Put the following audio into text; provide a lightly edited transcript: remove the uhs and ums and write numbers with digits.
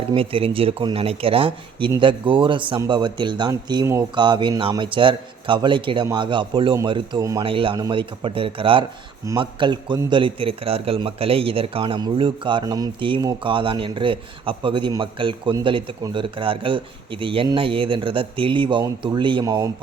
எல்லாருக்குமே தெரிஞ்சிருக்கும்னு நினைக்கிறேன். இந்த கோர சம்பவத்தில் தான் திமுகவின் அமைச்சர் கவலைக்கிடமாக அப்போலோ மருத்துவமனையில் அனுமதிக்கப்பட்டிருக்கிறார். மக்கள் கொந்தளித்திருக்கிறார்கள். மக்களே, இதற்கான முழு காரணம் திமுக தான் என்று அப்பகுதி மக்கள் கொந்தளித்து கொண்டிருக்கிறார்கள். இது என்ன ஏதுன்றதை தெளிவாகவும் துல்லியமாகவும்.